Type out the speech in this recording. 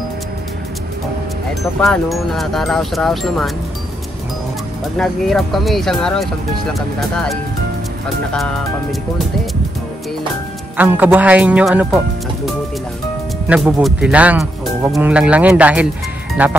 Kahit pa paano, nakakaraos-raos naman. Oo. Pag naghihirap kami, isang araw, isang beses lang kami kakain. Pag nakapamili konti, okay na. Ang kabuhayan nyo, ano po? Nagbubuti lang. Nagbubuti lang. O, huwag mong langlangin dahil